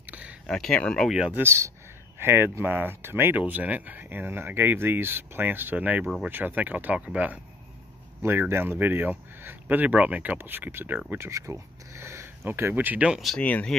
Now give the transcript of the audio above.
I can't remember. Oh yeah, this had my tomatoes in it, and I gave these plants to a neighbor, which I think I'll talk about later down the video. But they brought me a couple of scoops of dirt, which was cool. Okay, what you don't see in here.